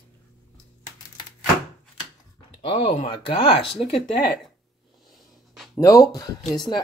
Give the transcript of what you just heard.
Oh my gosh, look at that. Nope, it's not.